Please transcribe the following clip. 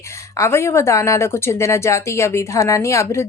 అవయవ దానాలకు చెందిన జాతీయ విధానాన్ని అభివృద్ధి.